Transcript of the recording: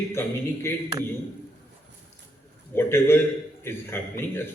Communicate to you whatever is happening as